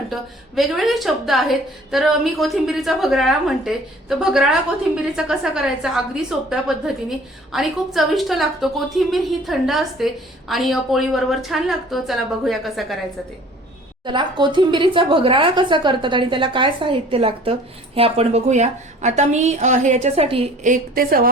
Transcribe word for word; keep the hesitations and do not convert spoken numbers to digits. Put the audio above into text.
म्हणतो. वेगवेगळे शब्द आहेत, तर मी कोथिंबिरीचा भगराळा म्हणते. तर भगराळा कोथिंबिरीचा कसा करायचा अगदी सोप्या पद्धतीने आणि खूप चविष्ट लागतो. कोथिंबीर ही थंड असते आणि पोळीबरोबर छान लागतो. चला बघूया कसा करायचा ते. चला, कोथिंबिरीचा भगराळा कसा करतात आणि त्याला काय साहित्य लागतं हे आपण बघूया. आता मी हे याच्यासाठी एक ते सव्वा.